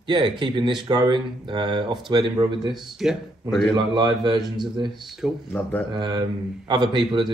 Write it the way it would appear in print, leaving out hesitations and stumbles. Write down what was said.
Yeah, keeping this growing. Off to Edinburgh with this. Yeah. Want to do like live versions of this. Cool. Love that. Other people are